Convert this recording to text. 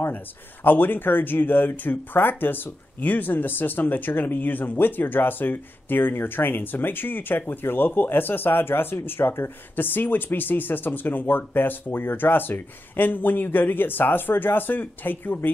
Harness. I would encourage you though to practice using the system that you're going to be using with your drysuit during your training. So make sure you check with your local SSI drysuit instructor to see which BC system is going to work best for your drysuit. And when you go to get sized for a drysuit, take your